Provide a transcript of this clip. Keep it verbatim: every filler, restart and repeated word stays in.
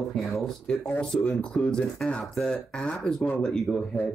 Panels. It also includes an app. The app is going to let you go ahead.